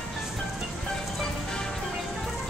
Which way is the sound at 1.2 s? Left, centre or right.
Centre.